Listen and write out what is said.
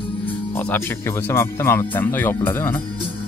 Hozir обшивка bo'lsa, mana bu yerda, mana bu yerda bundoq yopiladi mana.